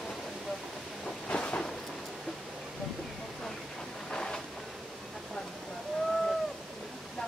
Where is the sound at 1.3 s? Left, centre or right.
Left.